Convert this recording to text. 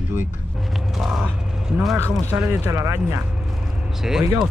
Montjuic. Ah, no ves cómo sale de telaraña. ¿Sí? Oiga.